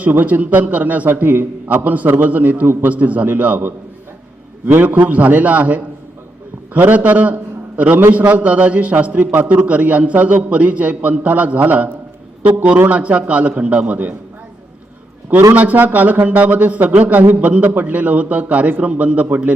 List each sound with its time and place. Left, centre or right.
0.0 s a man's voice: right
4.6 s a man's voice: right
12.9 s a man's voice: right
15.5 s a man's voice: right